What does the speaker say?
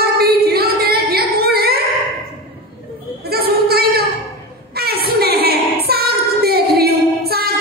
पीछे देख ये कौन है? तो सुनता ही ना। ऐ सुने है, साग देख रही हूँ, साग।